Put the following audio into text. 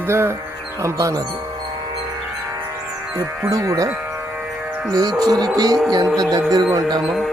పంపానది. ఎప్పుడు కూడా నేచర్కి ఎంత దగ్గరగా ఉంటామో.